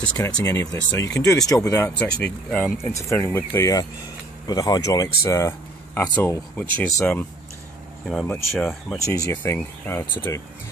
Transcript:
Disconnecting any of this. So you can do this job without actually interfering with the hydraulics at all, which is you know, much easier thing to do.